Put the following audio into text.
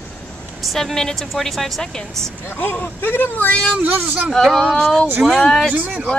7 minutes and 45 seconds. Yeah. Oh, look at them rams. Those are some dogs. Zoom in, zoom in.